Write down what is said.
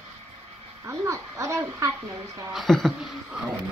I don't have nose hair.